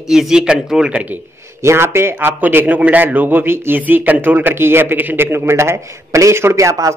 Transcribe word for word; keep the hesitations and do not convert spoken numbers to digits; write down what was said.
Easy control करके। यहाँ पे आपको देखने को मिल रहा है लोगो भी इजी कंट्रोल करके ये एप्लीकेशन देखने को मिल रहा है। प्ले स्टोर पे आप।